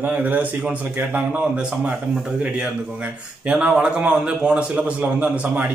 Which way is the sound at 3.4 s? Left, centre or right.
Centre.